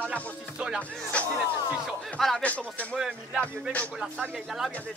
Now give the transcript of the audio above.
Habla por sí sola, así de sencillo. Ahora ves cómo se mueve mi labio y vengo con la savia y la labia del